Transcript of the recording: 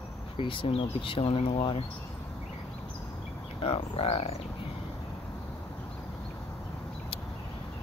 Pretty soon they'll be chilling in the water. All right.